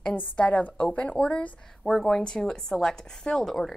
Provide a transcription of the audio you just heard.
Instead of open orders, we're going to select filled orders.